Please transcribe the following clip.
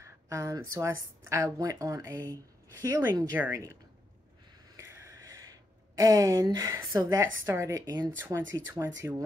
So I went on a healing journey. And so that started in 2021.